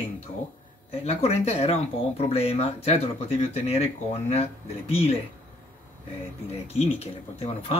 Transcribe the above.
La corrente era un po' un problema, certo la potevi ottenere con delle pile, pile chimiche, le potevano fare.